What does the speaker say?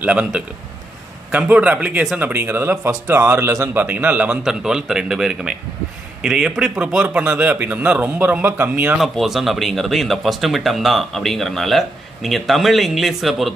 11த்துக்கு. Computer application அப்படிங்கிறதுல first 6 lesson பார்த்தீங்கன்னா 11th and 12th ரெண்டு பேருக்குமே. இதை எப்படி ப்ரிப்பேர் பண்ணது அப்படின்னம்னா ரொம்ப ரொம்ப கம்மியான போர்ஷன் அப்படிங்கிறது இந்த ஃபஸ்ட்டு மிட்டம் தான். அப்படிங்கிறனால நீங்கள் தமிழ் இங்கிலீஷை பொறுத்த